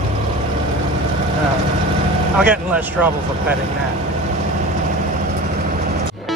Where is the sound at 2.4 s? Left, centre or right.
Centre.